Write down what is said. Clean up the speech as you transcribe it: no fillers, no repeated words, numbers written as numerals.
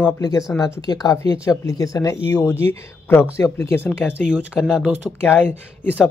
Application आ चुकी है, काफ़ी अच्छी एप्लीकेशन है, EOG proxy application. कैसे यूज करना है दोस्तों, क्या है इस।